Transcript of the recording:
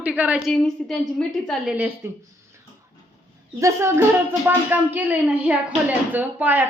करायची नुसती त्यांची मिठी चाललेली असते. जसं घराचं बांधकाम केलंय ना ह्या खोल्यांचं पाया.